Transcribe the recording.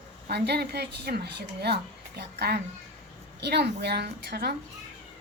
완전히 펼치지 마시고요. 약간 이런 모양처럼.